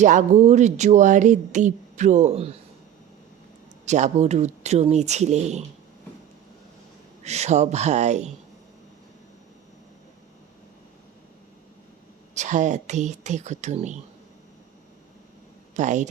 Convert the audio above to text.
জাগর জোয়ারে দীপ্র, যাব রুদ্র মিছিলে সভায়, ছায়াতেই থেকো তুমি, বাইরে।